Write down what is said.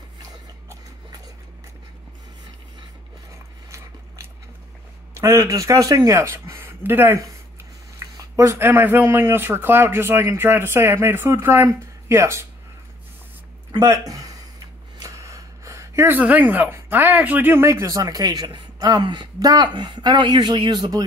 Is it disgusting? Yes. Am I filming this for clout just so I can try to say I made a food crime? Yes. But here's the thing, though. I actually do make this on occasion. I don't usually use the blue